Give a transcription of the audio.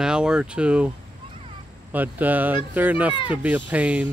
Hour or two, but they're enough to be a pain.